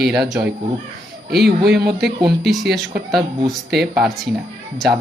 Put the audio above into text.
এরা জয় করুক। এই উভয়ের মধ্যে কোনটি শ্রেয়স্কর তা বুঝতে পারছি না।